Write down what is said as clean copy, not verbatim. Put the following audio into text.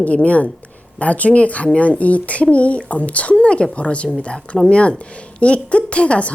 당기면 나중에 가면 이 틈이 엄청나게 벌어집니다. 그러면 이 끝에 가서.